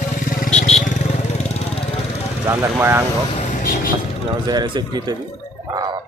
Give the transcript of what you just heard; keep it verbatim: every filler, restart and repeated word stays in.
Gendarme yaa ngoog, ñoo gérer sécurité bi, waaw.